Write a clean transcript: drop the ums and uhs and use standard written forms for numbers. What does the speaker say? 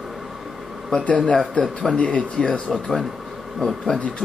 But then after 28 years or 20, no, 22.